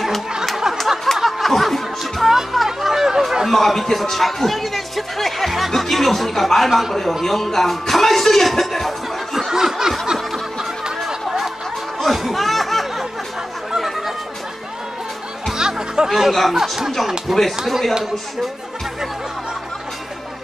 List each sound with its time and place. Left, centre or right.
1.1 s a sound: centre
1.5 s laughter: centre
2.2 s chatter: centre
6.9 s a man's voice: centre
7.2 s music: centre
9.5 s a sound: centre
10.3 s snicker: centre
12.0 s a sound: centre
13.7 s music: centre
15.5 s music: right
16.1 s speech: centre